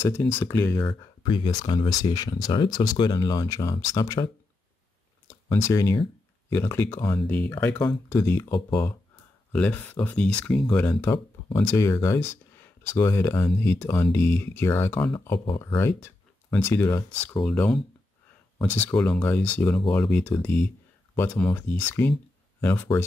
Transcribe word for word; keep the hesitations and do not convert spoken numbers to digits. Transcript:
Settings to clear your previous conversations. All right, so let's go ahead and launch um, Snapchat. Once you're in here, you're gonna click on the icon to the upper left of the screen. Go ahead and tap. Once you're here, guys, just go ahead and hit on the gear icon upper right. Once you do that, scroll down. Once you scroll down, guys, you're gonna go all the way to the bottom of the screen, and of course